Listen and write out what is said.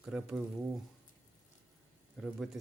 Крапиву, робити.